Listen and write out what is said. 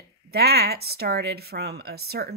That started from a certain